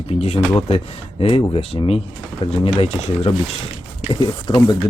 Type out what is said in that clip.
50 zł, uwierzcie mi. Także nie dajcie się zrobić w trąbę, gdyby.